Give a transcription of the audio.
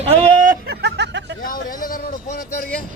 ಅವ್ರು ಎಲ್ಲದಾರ ನೋಡು, ಫೋನ್ ಹಚ್ಚವ್ರಿಗೆ.